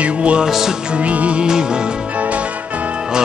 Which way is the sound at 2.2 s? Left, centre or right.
Right.